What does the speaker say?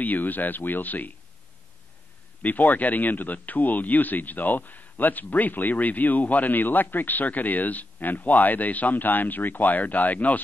Use, as we'll see. Before getting into the tool usage, though, let's briefly review what an electric circuit is and why they sometimes require diagnosis.